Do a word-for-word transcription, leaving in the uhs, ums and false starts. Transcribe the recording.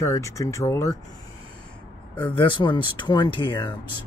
Charge controller. Uh, this one's twenty amps.